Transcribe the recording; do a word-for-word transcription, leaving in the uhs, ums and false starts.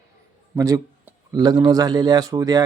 म्हणजे लग्न झालेले असू द्या.